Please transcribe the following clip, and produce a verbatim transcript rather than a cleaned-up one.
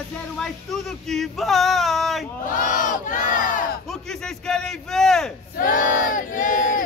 Zero, mas tudo que vai! Volta! O que vocês querem ver? Sangue!